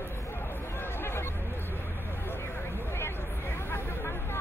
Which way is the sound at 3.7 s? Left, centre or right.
Left.